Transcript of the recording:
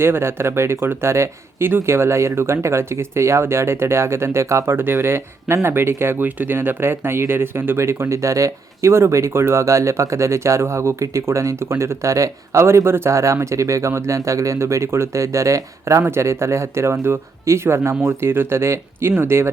ದೇವರ ಹತ್ತಿರ ಬೇಡಿಕೊಳ್ಳುತ್ತಾರೆ. ಇದು ಕೇವಲ 2 ಗಂಟೆಗಳ ಚಿಕಿತ್ಸೆ, ಯಾವುದೇ ಅಡೆತಡೆ ಆಗದಂತೆ ಕಾಪಾಡು ದೇವರೇ, ನನ್ನ ಬೇಡಿಕೆ ಹಾಗೂ ಇಷ್ಟು ದಿನದ ಪ್ರಯತ್ನ ಈಡೇರಿಸು ಎಂದು ಬೇಡಿಕೊಂಡಿದ್ದಾರೆ. ಇವರು ಬೇಡಿಕೊಳ್ಳುವಾಗ ಅಲ್ಲೇ ಪಕ್ಕದಲ್ಲಿ ಚಾರು ಹಾಗೂ ಕಿಟ್ಟಿ ಕೂಡ ನಿಂತುಕೊಂಡಿರುತ್ತಾರೆ. ಅವರಿಬ್ಬರು ಸಹ ರಾಮಚಾರಿ ಬೇಗ ಮೊದಲಿನಂತಾಗಲಿ ಎಂದು ಬೇಡಿಕೊಳ್ಳುತ್ತಾ ಇದ್ದಾರೆ. ರಾಮಚಾರಿ ತಲೆ ಹತ್ತಿರ ಒಂದು ಈಶ್ವರನ ಮೂರ್ತಿ ಇರುತ್ತದೆ. ಇನ್ನು ದೇವರ.